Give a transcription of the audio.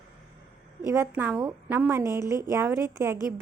ಇವತ್ತು ನಾವು ನಮ್ಮ ಮನೆಯಲ್ಲಿ ಯಾವ ರೀತಿಯಾಗಿ.